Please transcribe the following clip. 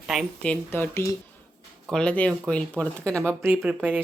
Time 10:30. குலதெய்வம் கோயில் போகிறதுக்கு நம்ம ப்ரீ ப்ரிப்பரேஷன்.